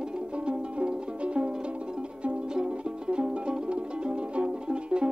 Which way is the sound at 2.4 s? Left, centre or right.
Right.